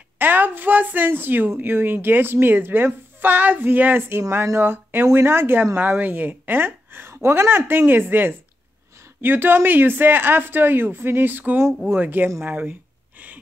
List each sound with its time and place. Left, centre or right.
0.2 s a woman's voice: right
4.2 s a woman's voice: right